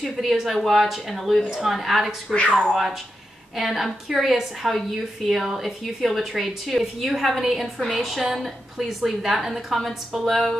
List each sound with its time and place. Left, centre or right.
0.0 s a woman's voice: centre
2.3 s speech: left
3.5 s a woman's voice: centre